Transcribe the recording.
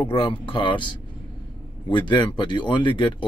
Program cards with them, but you only get